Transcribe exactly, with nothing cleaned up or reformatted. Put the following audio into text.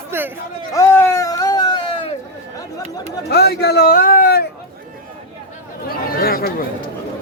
এই গেল।